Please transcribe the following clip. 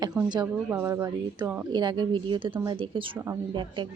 এখন যাব বাবার বাড়ি। তো এর আগের ভিডিওতে তোমরা দেখেছো আমি ব্যাগ ট্যাগ।